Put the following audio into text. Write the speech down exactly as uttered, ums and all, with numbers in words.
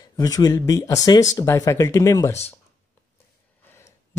which will be assessed by faculty members.